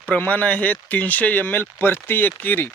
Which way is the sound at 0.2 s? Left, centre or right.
Left.